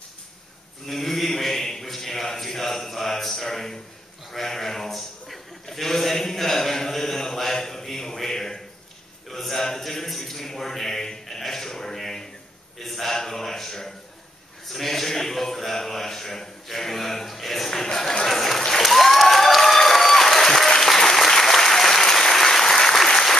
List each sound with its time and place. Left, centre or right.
0.8 s speech: centre
4.3 s bleat: centre
9.3 s a sound: centre
12.8 s a man's voice: centre
18.8 s applause: centre